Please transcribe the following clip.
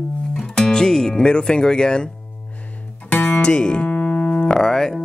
G, middle finger again, D. Alright.